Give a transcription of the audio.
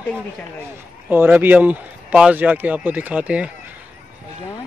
और अभी हम पास जाके आपको दिखाते हैं।